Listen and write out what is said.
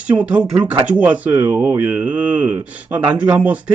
못하고 결국 가지고 왔어요. 예. 아, 나중에 한번.